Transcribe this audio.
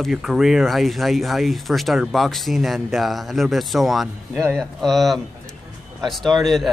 Of your career, how you first started boxing, and a little bit so on. Yeah. I started.